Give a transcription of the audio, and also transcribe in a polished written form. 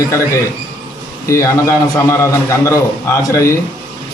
ఇక్కడికి ఈ అన్నదాన సమారాధనకు అందరూ హాజరయ్యి.